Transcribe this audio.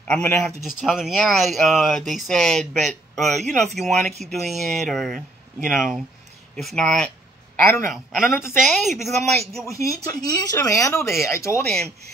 I'm gonna have to just tell them, yeah, they said, but, you know, if you want to keep doing it, or, you know, if not, I don't know. I don't know what to say, because I'm like, he should have handled it. I told him.